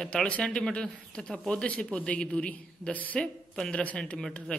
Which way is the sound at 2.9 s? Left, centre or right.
Left.